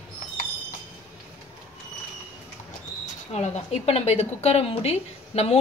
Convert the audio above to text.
அவ்வளோதான். இப்போ நம்ம இதை குக்கரை மூடி நம்ம